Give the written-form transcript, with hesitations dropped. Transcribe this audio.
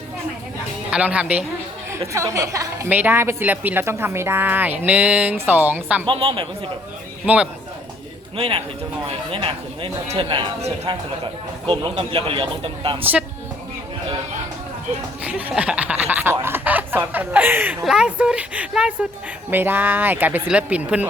อ่ะลองทำดิ แล้วที่ต้องแบบ ไม่ได้เป็นศิลปินเราต้องทำไม่ได้หนึ่งสองสาม มองแบบมันสิแบบ มองแบบ เงยหน้าขึ้นจังน้อยเงยหน้าขึ้นเงยหน้าเชิดหน้าเชิดข้างขึ้นแล้วก็ก้มลงต่ำแล้วก็เหลียวมองต่ำ ชึด ๆสอนกันเลย ล่าสุดล่าสุด ไม่ได้การเป็นศิลปินเพื่อน